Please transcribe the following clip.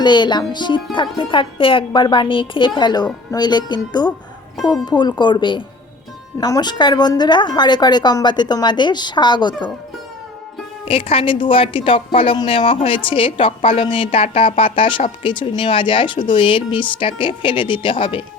এলাম। শীত থাকতে থাকতে একবার বানিয়ে খেয়ে ফেলো, নইলে কিন্তু খুব ভুল করবে। নমস্কার বন্ধুরা, হরে করে কম্বাতে তোমাদের স্বাগত। এখানে দুয়াটি টক পালং নেওয়া হয়েছে। টক পালংয়ে ডাঁটা পাতা সব কিছু নেওয়া যায়, শুধু এর বীজটাকে ফেলে দিতে হবে।